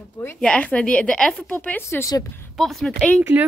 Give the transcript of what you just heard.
Ja, echt, de effen poppets. Dus poppets met één kleur.